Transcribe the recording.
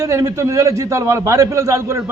8-9 వేల జీతాలు, వాళ్ళ భార్య పిల్లలు చదువుకునే.